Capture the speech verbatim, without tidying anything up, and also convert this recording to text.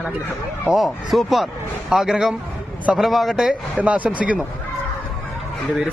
ഓ, super. ആഗ്രഹം സഫലമാകട്ടെ എന്ന് ആശംസിക്കുന്നു. എന്റെ പേര്.